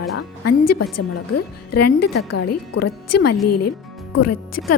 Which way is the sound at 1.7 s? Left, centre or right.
Left.